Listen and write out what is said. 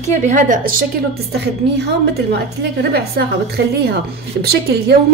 بهذا الشكل وبتستخدميها مثل ما قلت لك ربع ساعة بتخليها بشكل يومي.